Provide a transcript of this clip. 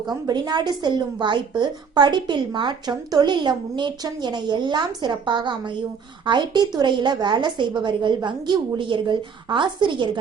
வெளிநாடு செல்லும் வாய்ப்பு, படிப்பில் மாற்றம், தொழில முன்னேற்றம் என எல்லாம் சிறப்பாக அமையும். ஐடி துறையில வேலை செய்பவர்கள், வங்கி ஊழியர்கள், ஆசிரியர்கள்.